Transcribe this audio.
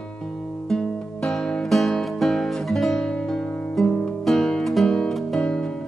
(no speech)